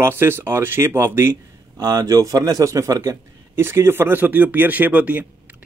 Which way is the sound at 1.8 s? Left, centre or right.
Right.